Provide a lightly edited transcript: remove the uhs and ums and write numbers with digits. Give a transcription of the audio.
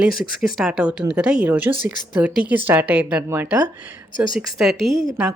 6కి స్టార్ట్ అవుతుంది కదా, ఈరోజు 6:30కి స్టార్ట్ అయిందనమాట. సో 6:30 నాకు.